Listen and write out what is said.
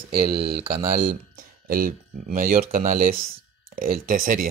El mayor canal es el T-Series.